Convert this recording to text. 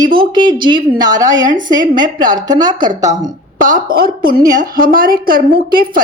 जीवों के जीव नारायण से मैं प्रार्थना करता हूँ। पाप और पुण्य हमारे कर्मों के फल।